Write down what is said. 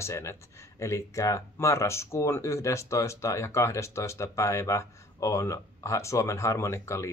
Jäsenet. Eli marraskuun 11. ja 12. päivä on Suomen Harmonikkaliiton.